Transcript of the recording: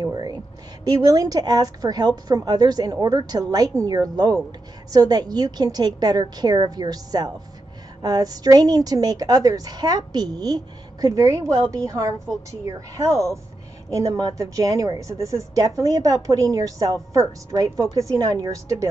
Be willing to ask for help from others in order to lighten your load so that you can take better care of yourself. Straining to make others happy could very well be harmful to your health in the month of January. So this is definitely about putting yourself first, right? Focusing on your stability.